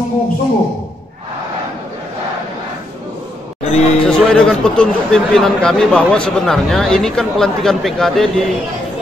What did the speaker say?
Sungguh-sungguh. Sesuai dengan petunjuk pimpinan kami bahwa sebenarnya ini kan pelantikan PKD di